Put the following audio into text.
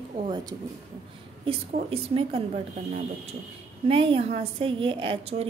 OH group हो, इसको इसमें कन्वर्ट करना है बच्चों। मैं यहाँ से ये H और